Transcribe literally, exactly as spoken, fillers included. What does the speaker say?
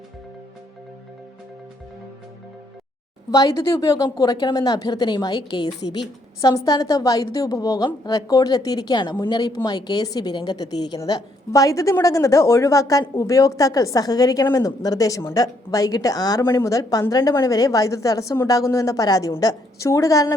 വൈദ്യുതി ഉപയോഗം കുറയ്ക്കണമെന്ന അഭ്യർത്ഥനയുമായി K S E B. സംസ്ഥാനത്ത് വൈദ്യുതി ഉപഭോഗം റെക്കോർഡിലെത്തിയിരിക്കെയാണ് മുന്നറിയിപ്പുമായി K S E B രംഗത്തെത്തിയിരിക്കുന്നത്. വൈദ്യുതി മുടങ്ങുന്നത് ഒഴിവാക്കാൻ ഉപയോക്താക്കൾ സഹകരിക്കണമെന്നും നിർദ്ദേശമുണ്ട്. വൈകിട്ട് ആറ് മണി മുതൽ പന്ത്രണ്ട് മണി വരെ വൈദ്യുതി തടസ്സമുണ്ടാകുന്നുവെന്ന പരാതിയുണ്ട്. ചൂട് കാരണം.